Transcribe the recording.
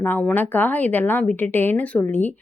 நான் உனக்காக இதெல்லாம் விட்டுட்டேன்னு சொல்லி.